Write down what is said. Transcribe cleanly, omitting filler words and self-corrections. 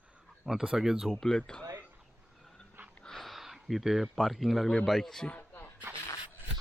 आता सगळे झोपलेत. इथे पार्किंग लागली बाईकची.